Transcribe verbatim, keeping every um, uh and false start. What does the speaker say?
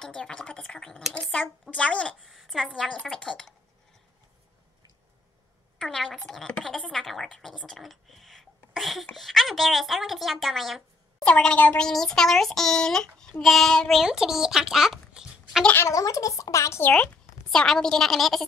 Can do if I can put this curl cream in there. It's so jelly and it smells yummy. It smells like cake. Oh, now he wants to be in it. Okay, this is not gonna work, ladies and gentlemen. I'm embarrassed. Everyone can see how dumb I am. So we're gonna go bring these fellers in the room to be packed up. I'm gonna add a little more to this bag here. So I will be doing that in a minute. This is